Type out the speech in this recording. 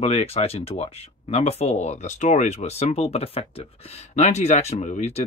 Exciting to watch. Number 4, the stories were simple but effective. 90s action movies didn't